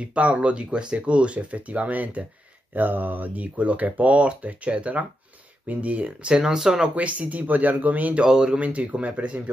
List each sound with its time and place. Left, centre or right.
0.0 s speech: right
2.7 s speech: right
6.2 s speech: centre
7.0 s speech: right
8.2 s speech: right
8.5 s speech: right